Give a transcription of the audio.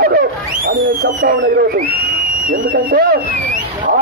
అని నేను చెప్తా ఉన్నా ఈరోజు. ఎందుకంటే.